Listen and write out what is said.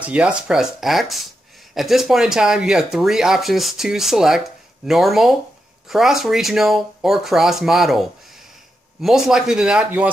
Yes, press X. At this point in time, you have three options to select: normal, cross-regional, or cross-model. Most likely than not, you want